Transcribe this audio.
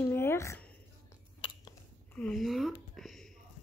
Meer. Voilà.